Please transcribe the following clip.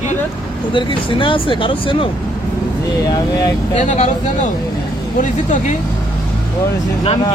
তোদের কি চেনা আছে? কারো চেনো? জি, আমি একটা চেনো, কারো চেনো? পরিচিত কি? পরিচিত।